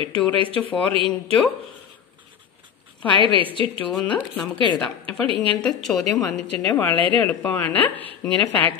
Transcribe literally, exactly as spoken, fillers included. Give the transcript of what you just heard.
Two raise to four into five raise to two എന്ന് നമുക്ക് എഴുതാം. അപ്പോൾ ഇങ്ങനത്തെ ചോദ്യം വന്നിട്ടുണ്ടെങ്കിൽ വളരെ എളുപ്പമാണ് ഇങ്ങനെ ഫാക്ടർ.